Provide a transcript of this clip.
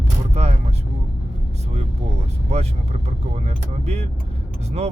Повертаємось у свою полосу. Бачимо припаркований автомобіль. Знову.